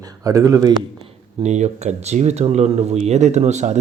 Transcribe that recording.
అడుగులు వేయి. నీ యొక్క జీవితంలో నువ్వు ఏదైతే నువ్వు సాధి.